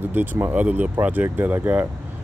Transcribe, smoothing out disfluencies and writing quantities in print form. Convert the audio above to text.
To do to my other little project that I got.